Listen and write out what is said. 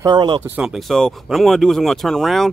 Parallel to something. So what I'm going to do is I'm going to turn around.